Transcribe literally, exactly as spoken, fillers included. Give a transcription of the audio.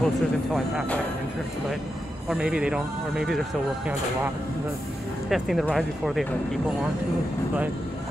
Coasters until I pass that entrance, but or maybe they don't, or maybe they're still working on the lot, the, testing the rides before they let people onto it. But.